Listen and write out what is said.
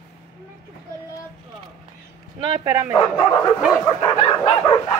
No, espérame. Uy.